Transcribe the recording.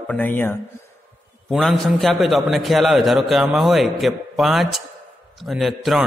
આપણને અહીંયા પૂર્ણાંક સંખ્યા આપે તો આપણને ખ્યાલ આવે. ધારો કે આમાં હોય કે 5 અને 3.